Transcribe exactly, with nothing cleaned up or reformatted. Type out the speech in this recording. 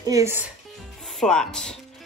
is flat.